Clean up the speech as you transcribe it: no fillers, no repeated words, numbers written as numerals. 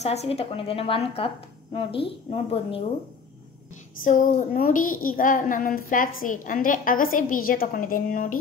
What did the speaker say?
ಸಾಸಿವೆ ತಗೊಂಡಿದ್ದೇನೆ 1 ಕಪ್. ನೋಡಿ, ನೋಡ್ಬೋದು ನೀವು. ಸೊ ನೋಡಿ, ಈಗ ನಾನೊಂದು ಫ್ಲ್ಯಾಕ್ಸ್ ಸೀಡ್ ಅಂದರೆ ಅಗಸೆ ಬೀಜ ತಗೊಂಡಿದ್ದೇನೆ ನೋಡಿ.